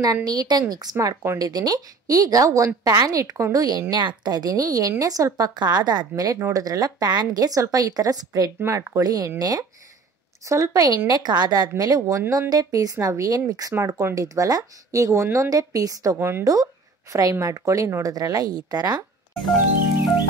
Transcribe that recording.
ನಾನು ನೀಟಾಗಿ ಮಿಕ್ಸ್ ಮಾಡ್ಕೊಂಡಿದ್ದೀನಿ. ಈಗ ಒಂದು ಪ್ಯಾನ್ ಇಟ್ಕೊಂಡು ಎಣ್ಣೆ ಹಾಕ್ತಾಯಿದ್ದೀನಿ. ಎಣ್ಣೆ ಸ್ವಲ್ಪ ಕಾದಾದಮೇಲೆ ನೋಡಿದ್ರಲ್ಲ, ಪ್ಯಾನ್ಗೆ ಸ್ವಲ್ಪ ಈ ಥರ ಸ್ಪ್ರೆಡ್ ಮಾಡ್ಕೊಳ್ಳಿ ಎಣ್ಣೆ. ಸ್ವಲ್ಪ ಎಣ್ಣೆ ಕಾದಾದಮೇಲೆ ಒಂದೊಂದೇ ಪೀಸ್ ನಾವು ಏನು ಮಿಕ್ಸ್ ಮಾಡ್ಕೊಂಡಿದ್ವಲ್ಲ, ಈಗ ಒಂದೊಂದೇ ಪೀಸ್ ತೊಗೊಂಡು ಫ್ರೈ ಮಾಡ್ಕೊಳ್ಳಿ. ನೋಡಿದ್ರಲ್ಲ ಈ ಥರ.